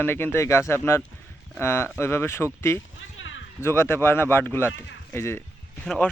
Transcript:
কিন্তু এই গাছে আপনার ওইভাবে শক্তি যোগাতে পারে না বাটগুলাতে। এই যে এখানে।